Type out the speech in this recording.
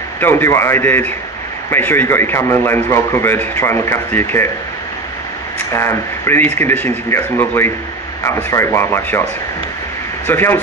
Don't do what I did. Make sure you've got your camera and lens well covered. Try and look after your kit. But in these conditions you can get some lovely atmospheric wildlife shots. So if you haven't